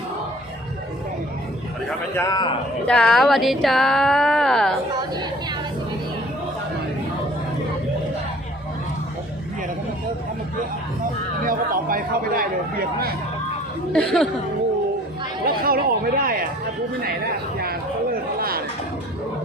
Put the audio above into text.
สวัสดีครับแม่ย่า จ้าสวัสดีจ้า เนี่ยเราก็ถ้าเมื่อกี้ เนี่ยเอากระเป๋าไปเข้าไม่ได้เลยเบียดมาก โอ้โห แล้วเข้าแล้วออกไม่ได้อ่ะถ้ากูไปไหนนะอย่าเขาเลิกเขาล่าเลย